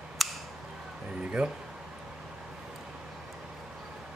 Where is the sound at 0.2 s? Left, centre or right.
Centre.